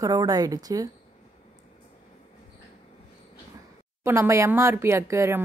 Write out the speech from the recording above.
Crowd ஆகிடுச்சு. இப்போ நம்ம எம்ஆர்பி அக்வேரியம்.